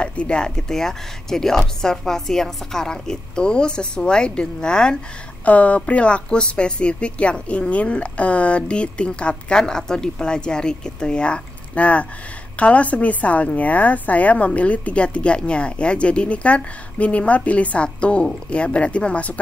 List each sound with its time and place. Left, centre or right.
0.0 s a woman's voice: centre